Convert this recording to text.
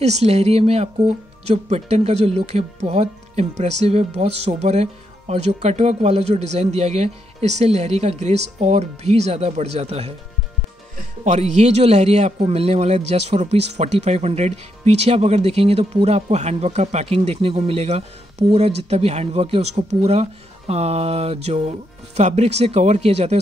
इस लहरिए में आपको जो पैटर्न का जो लुक है बहुत इम्प्रेसिव है, बहुत सोबर है और जो कटवर्क वाला जो डिज़ाइन दिया गया है इससे लहरी का ग्रेस और भी ज़्यादा बढ़ जाता है। और ये जो लहरिया आपको मिलने वाला है just for rupees 4500। पीछे आप अगर देखेंगे तो पूरा आपको हैंडवर्क का पैकिंग देखने को मिलेगा। पूरा जितना भी हैंडवर्क है उसको पूरा जो फैब्रिक से कवर किया जाता है।